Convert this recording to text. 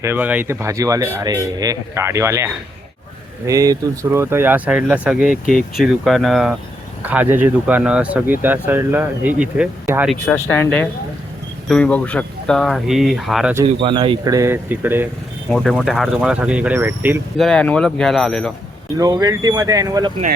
हे बघा, इथे भाजीवाले, अरे गाडीवाल्या. हे इथून सुरू होतं. या साईडला सगळे केकची दुकानं, खाज्याची दुकानं सगळी त्या साईडला. हे इथे हा रिक्षा स्टँड आहे, तुम्ही बघू शकता. ही हाराची दुकानं, इकडे तिकडे मोठे मोठे हार तुम्हाला सगळे इकडे भेटतील. जरा एनवलप घ्यायला आलेलो. नोवेल्टीमध्ये एनवलप नाही.